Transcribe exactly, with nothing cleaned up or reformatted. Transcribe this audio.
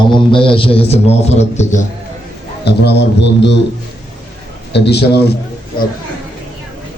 মামুন ভাই এসে গেছে নোয়াপাড়ার থেকে। তারপর আমার বন্ধু এডিশনাল।